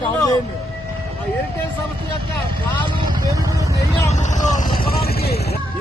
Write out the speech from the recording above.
ఆ హెరిటేజ్ సంస్థ యొక్క పాలు, పెరుగు, నెయ్యి అమ్ముకోవడానికి.